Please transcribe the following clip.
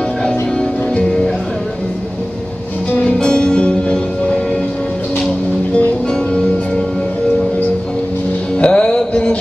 I've been